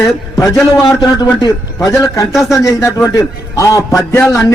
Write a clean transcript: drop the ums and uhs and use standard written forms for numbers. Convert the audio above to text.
ప్రజలు వాడుతున్నటువంటి, ప్రజలు కంఠస్థం చేసినటువంటి ఆ పద్యాలను.